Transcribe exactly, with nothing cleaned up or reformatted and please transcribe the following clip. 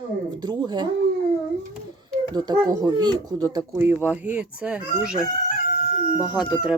Вдруге, до такого віку, до такої ваги, це дуже багато треба.